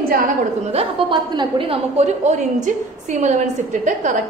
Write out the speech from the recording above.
ഇഞ്ചാണ് കൊടുക്കുന്നത്. അപ്പോൾ 10-നെ കൂടി നമുക്കൊരു 1 inch seam allowance ഇട്ടിട്ട് കറക്റ്റ്.